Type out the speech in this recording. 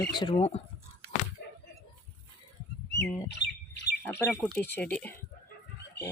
வச்சுருவோம். அப்புறம் குட்டி செடி.